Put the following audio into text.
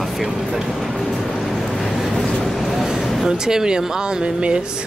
Don't tell me them almond mess.